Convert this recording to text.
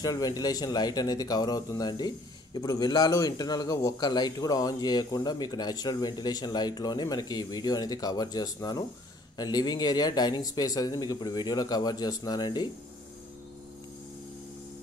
Ventilation light అనేది cover అవుతుందండి. ఇప్పుడు విల్లాలో ఇంటర్నల్గా ఒక్క లైట్ కూడా ఆన్ చేయకుండా మీకు న్యాచురల్ వెంటిలేషన్ లైట్లోనే మనకి ఈ వీడియో అనేది కవర్ చేస్తున్నాను. And living area, dining space అనేది మీకు ఇప్పుడు వీడియోలో కవర్ చేస్తున్నానండి.